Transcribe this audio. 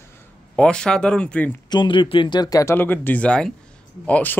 অসাধারণ প্রিন্ট, চুনরি প্রিন্টের ক্যাটালগের ডিজাইন।